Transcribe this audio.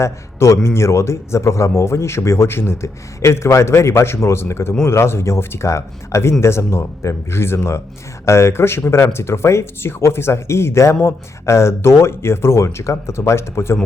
То міні-роди запрограмовані, щоб його чинити. Я відкриваю двері і бачу морозивника, тому одразу від нього втікаю. А він йде за мною, прям біжить за мною. Коротше, ми беремо цей трофей в цих офісах і йдемо до фургончика. Тобто, бачите, по цьому.